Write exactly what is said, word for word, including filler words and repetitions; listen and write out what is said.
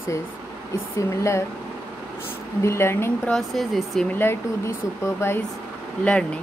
Is similar. The learning process is similar to the supervised learning.